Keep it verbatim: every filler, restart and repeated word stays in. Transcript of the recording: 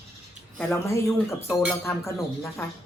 แต่เราไม่ให้ยุ่งกับโซนเราทำขนมนะคะ